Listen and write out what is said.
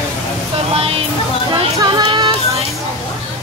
So line, Go Thomas! Line.